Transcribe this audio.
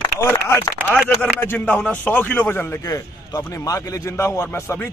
और आज अगर मैं जिंदा हूं ना 100 किलो वजन लेके, तो अपनी माँ के लिए जिंदा हूं। और मैं सभी।